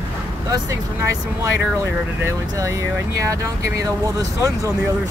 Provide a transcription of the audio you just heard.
Those things were nice and white earlier today, let me tell you. And yeah, don't give me the, well, the sun's on the other